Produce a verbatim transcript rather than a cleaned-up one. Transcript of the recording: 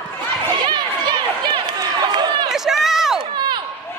Yes, yes, yes! Push her out!